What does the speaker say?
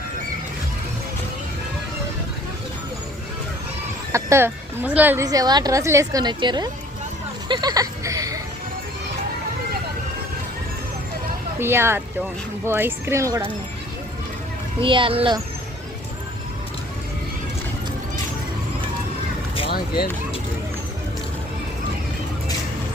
అత్త ముసలాళ్ళు తీసే వాటర్ అసలు వేసుకొని వచ్చారు. VR zone ice క్రీమ్లు కూడా ఉన్నాయి విఆర్లో. గేమ్స్.